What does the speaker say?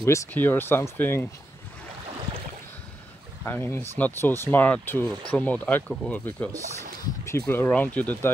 Whiskey or something. I mean, it's not so smart to promote alcohol because people around you that